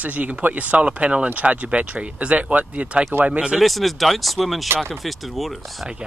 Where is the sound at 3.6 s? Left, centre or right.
Centre.